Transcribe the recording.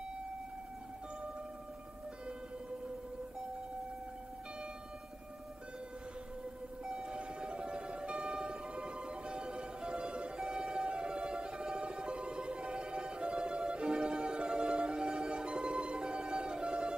(no speech)